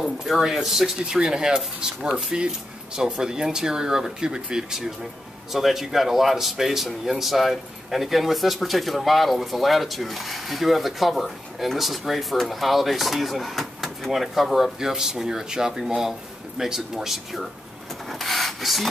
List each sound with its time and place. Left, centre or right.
0.0 s speech: centre
18.0 s rub: centre